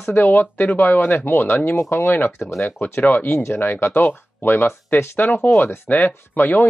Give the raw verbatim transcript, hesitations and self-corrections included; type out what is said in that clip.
スで終わってる場合はね、もう何にも考えなくてもね、こちらはいいんじゃないかと思います。で、下の方はですね、まあ、よん